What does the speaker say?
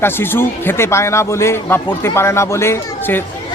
একটা শিশু খেতে পায় না বলে বা পড়তে পারে না বলে সে।